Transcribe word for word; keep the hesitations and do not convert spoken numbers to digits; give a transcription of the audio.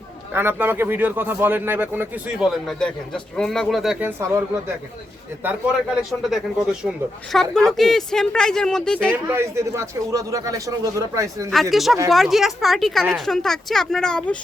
কারণ আপনি আমাকে ভিডিওর কথা বলেন নাই বা কোনো কিছুই বলেন নাই। দেখেন, জাস্ট রন্নাগুলো দেখেন, সালোয়ারগুলো দেখেন, এ তারপরের কালেকশনটা দেখেন কত সুন্দর। সবগুলো কি সেম প্রাইজের মধ্যেই? সেম প্রাইস দিয়ে দেবো আজকে, উড়াধুরা কালেকশন, উড়াধুরা প্রাইস রেঞ্জে। আজকে সব gorgeous party collection থাকছে, আপনারা অবশ্যই।